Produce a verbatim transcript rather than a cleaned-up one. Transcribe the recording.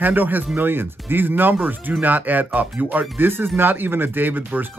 Nintendo has millions. These numbers do not add up. You are, this is not even a David versus